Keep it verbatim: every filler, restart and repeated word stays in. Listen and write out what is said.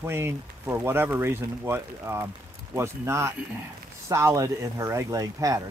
Queen, for whatever reason, what, um, was not solid in her egg-laying pattern.